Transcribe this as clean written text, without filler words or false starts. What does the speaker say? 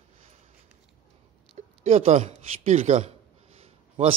Это шпилька.